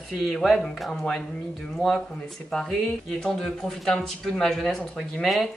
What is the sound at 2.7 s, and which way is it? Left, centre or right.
Speech, centre.